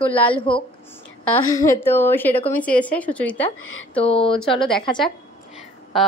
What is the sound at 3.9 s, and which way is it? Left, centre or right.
Speech, left.